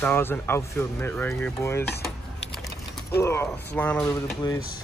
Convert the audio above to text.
Thousand outfield mitt right here, boys. Ugh, flying all over the place.